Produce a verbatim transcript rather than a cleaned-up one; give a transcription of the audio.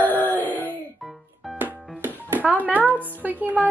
Come out, Spooky.